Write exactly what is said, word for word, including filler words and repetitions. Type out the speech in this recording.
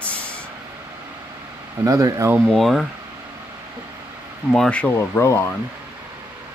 Another Elmore, Marshal of Rohan.